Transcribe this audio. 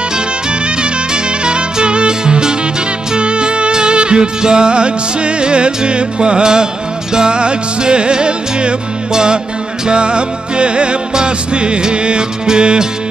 Και τα ξέλιμα, τα ξέλιμα, να μ' και μας την πει.